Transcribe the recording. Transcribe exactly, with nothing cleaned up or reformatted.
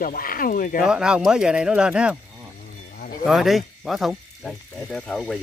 Chà bá luôn rồi kìa. Đó, không, mới giờ này nó lên thấy không? Rồi đi, bỏ thùng. Đây, để bé Thảo quay.